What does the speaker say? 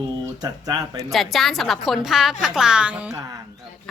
จัดจ้านไปหน่อย จัดจ้านสำหรับคนภาคกลาง ภาคกลางครับ